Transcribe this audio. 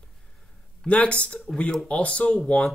Next, we also want